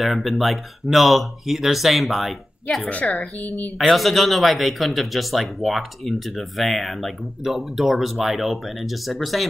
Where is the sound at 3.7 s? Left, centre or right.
Centre.